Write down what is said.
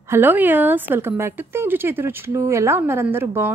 Hello viewers, welcome back to Teju చేతి రుచులు. ఎలా ఉన్నారు అందరూ?